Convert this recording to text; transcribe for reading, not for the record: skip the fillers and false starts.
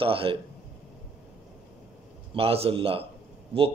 है, माज़अल्लाह, वो।